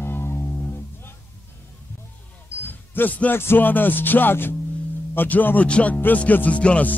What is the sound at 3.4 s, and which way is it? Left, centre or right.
Music, left.